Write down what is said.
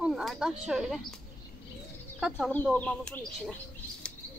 Onları da şöyle katalım dolmamızın içine.